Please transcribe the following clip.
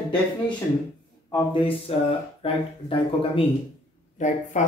Definition of this right dichogamy, right?